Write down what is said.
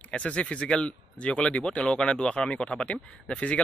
SSC physical যিসকলে দিব, তেওঁলোকৰ কাৰণে দুআষাৰ আমি কথা পাতিম যে ফিজিকেল।